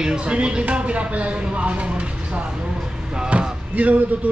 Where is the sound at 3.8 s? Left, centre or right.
Right.